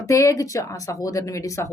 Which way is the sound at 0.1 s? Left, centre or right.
Left.